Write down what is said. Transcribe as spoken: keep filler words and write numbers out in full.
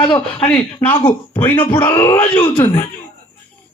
అని నాకు పోయినప్పుడల్లా చెబుతుంది.